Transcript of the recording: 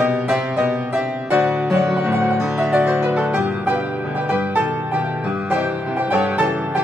(no speech)